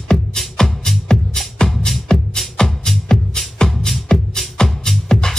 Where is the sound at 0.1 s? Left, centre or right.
Left.